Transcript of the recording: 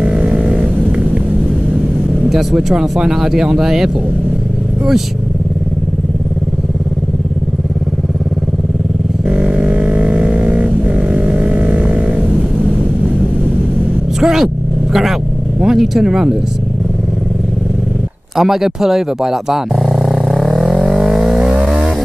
I guess we're trying to find out how to get onto that airport. Oosh. Squirrel! Squirrel! Why aren't you turning around, Lewis? I might go pull over by that van.